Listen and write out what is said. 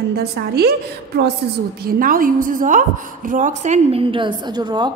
अंदर सारी प्रोसेस होती है। Now uses of rocks and minerals. जो रॉक।